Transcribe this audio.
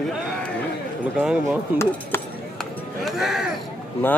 పులకాంగ బాగుంది. నా.